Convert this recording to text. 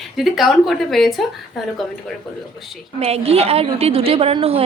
যদি কাউন্ট করতে পেরেছো তাহলে কমেন্ট করে বলবে অবশ্যই। ম্যাগি আর রুটি দুটোই বানানো হয়ে।